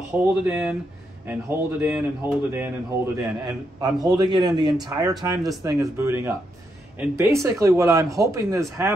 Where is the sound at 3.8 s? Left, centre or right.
Centre.